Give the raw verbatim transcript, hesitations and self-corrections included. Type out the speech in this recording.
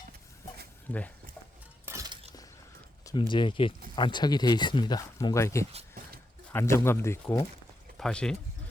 네. 좀 이제 이렇게 안착이 돼 있습니다. 뭔가 이렇게 안정감도 있고 밭이.